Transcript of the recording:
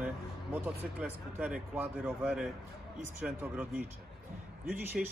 Motocykle, skutery, kłady, rowery i sprzęt ogrodniczy. W dniu dzisiejszym